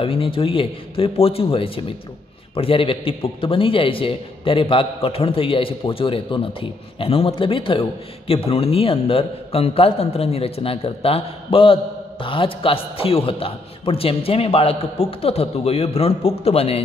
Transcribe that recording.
દબાવીને જોઈએ તો એ પોચું હોય છે મિત્રો. પણ જ્યારે વ્યક્તિ પુખ્ત બની જાય છે ત્યારે ભાગ કઠણ થઈ જાય છે, પોચો રહેતો નથી. એનો મતલબ એ થયો કે ભ્રૂણની અંદર કંકાલ તંત્રની રચના કરતા બધા જ કાસ્થીઓ હતા, પણ જેમ જેમ એ બાળક પુખ્ત થતું ગયું, એ ભ્રૂણ પુખ્ત બને.